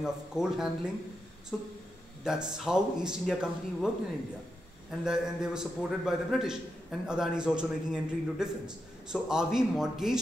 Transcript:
Of coal handling. So that's how East India Company worked in India. And they were supported by the British. And Adani is also making entry into defense. So are we mortgaged?